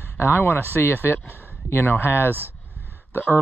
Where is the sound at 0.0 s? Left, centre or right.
Left.